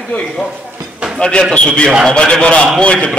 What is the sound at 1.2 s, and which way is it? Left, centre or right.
A man's voice, centre.